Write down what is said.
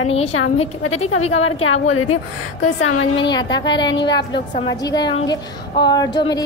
नहीं है शाम में, पता नहीं कभी कभार क्या बोल देती हूँ, कुछ समझ में नहीं आता। खैर एनीवे आप लोग समझ ही गए होंगे। और जो मेरी